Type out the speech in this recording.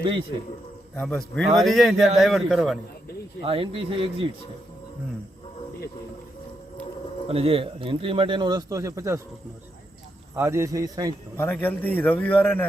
બે છે. હા, બસ ભીડ વધી જાય ને ત્યાં ડાયવર્ટ કરવાની. આ એન્ટ્રી છે, એક્ઝિટ છે. અને જે એન્ટ્રી માટેનો રસ્તો છે 50 ફૂટનો છે, આ જે છે એ 60નો. મારા ખ્યાલથી રવિવારે ને.